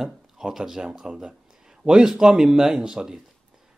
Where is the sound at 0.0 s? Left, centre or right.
Centre.